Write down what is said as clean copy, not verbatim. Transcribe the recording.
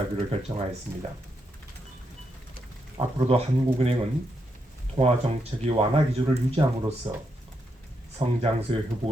하기로 결정하였습니다. 앞으로도 한국은행은 통화정책의 완화 기조를 유지함으로써 성장세 회복을